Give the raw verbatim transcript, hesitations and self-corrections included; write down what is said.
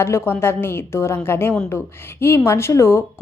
కొందరిని దూరంగానే ఉండు. ఈ మనుషులు.